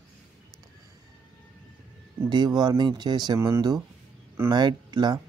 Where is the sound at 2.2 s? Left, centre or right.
Centre.